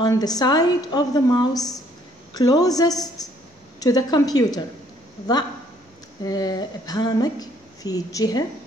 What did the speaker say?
On the side of the mouse closest to the computer. ضع إبهامك في الجهة.